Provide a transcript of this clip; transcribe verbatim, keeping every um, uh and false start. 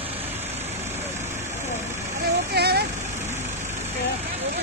अरे ओके है।